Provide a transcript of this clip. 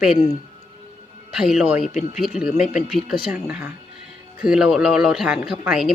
เป็น ไทรอยด์เป็นพิษหรือไม่เป็นพิษก็ช่างนะคะ คือเราทานเข้าไปนี่